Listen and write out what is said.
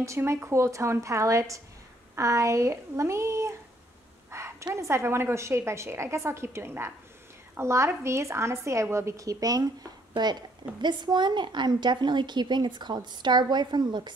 To my Cooltone palette, I'm trying to decide if I want to go shade by shade. I guess I'll keep doing that. A lot of these, honestly, I will be keeping, but this one I'm definitely keeping. It's called Starboy from Look.